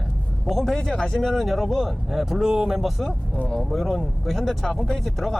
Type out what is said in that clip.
뭐 홈페이지에 가시면은 여러분, 블루 멤버스 뭐 이런 그 현대차 홈페이지 들어가.